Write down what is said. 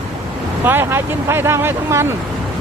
ไปหากินไปทางไว้ทั้งมัน